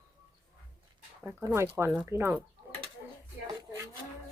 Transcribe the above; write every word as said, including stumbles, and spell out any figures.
ปลาก็หน่อยขอนแล้วพี่น้อง